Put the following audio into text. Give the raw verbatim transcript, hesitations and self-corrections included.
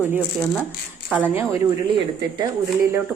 തൊലിയൊക്കെ ഒന്ന് കളഞ്ഞ് ഒരു ഉരുളി എടുത്തിട്ട് ഉരുളിയിലോട്ട്.